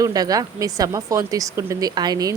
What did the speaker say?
ఉండగా మిస్ అమ్మ ఫోన్ తీసుకుంటుంది. ఆయన ఏం